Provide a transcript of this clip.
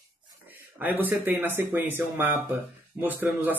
Aí você tem na sequência um mapa mostrando os